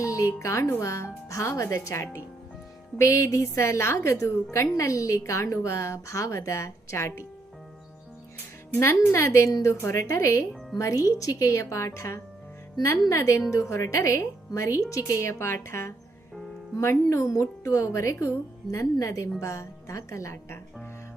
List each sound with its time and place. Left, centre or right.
0.0 s a woman's voice: left
8.8 s speech: left
10.8 s a woman's voice: left
14.8 s speech: left
15.2 s a woman's voice: left